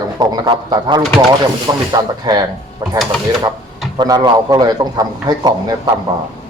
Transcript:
ตรงๆนะครับ แต่ถ้าลูกล้อเนี่ยมันจะต้องมีการตะแคงตะแคงแบบนี้นะครับ เพราะฉะนั้นเราก็เลยต้องทำให้กล่องเนี่ยต่ำกว่า